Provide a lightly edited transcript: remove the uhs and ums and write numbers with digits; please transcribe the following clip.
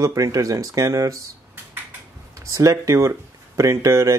The printers and scanners. Select your printer.